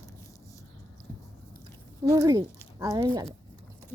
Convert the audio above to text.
Możliwe, ale nie wiem.